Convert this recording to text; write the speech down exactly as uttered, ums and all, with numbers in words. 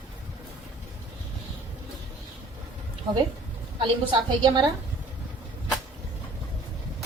હવે આ લીંબુ સાફ થઈ ગયા મારા.